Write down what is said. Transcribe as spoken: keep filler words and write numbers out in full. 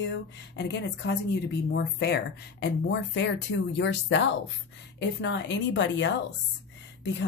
And again, it's causing you to be more fair and more fair to yourself, if not anybody else, because